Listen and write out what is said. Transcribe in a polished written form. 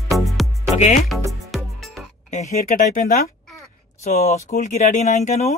Okay, hair cut అయిపోయిందా? So స్కూల్కి రెడీనా ఇంకా నువ్వు?